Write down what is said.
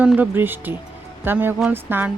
প্রচণ্ড বৃষ্টি। তো আমি এখন স্নান।